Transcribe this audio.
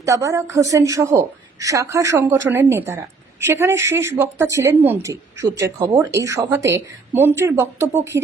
তাবারাক হোসেন সহ শাখা সংগঠনের নেতারা। সেখানে শেষ বক্তা ছিলেন মন্ত্রী। সূত্রের খবর, এই সভাতে মন্ত্রীর বক্তব্য ঘিরে।